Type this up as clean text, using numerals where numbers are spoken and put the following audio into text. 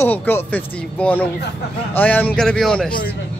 I've got 51. I am going to be honest.